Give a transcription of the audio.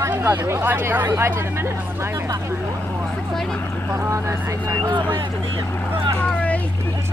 I do them in the middle of nowhere. Sorry.